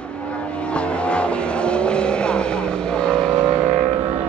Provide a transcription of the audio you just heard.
(no speech)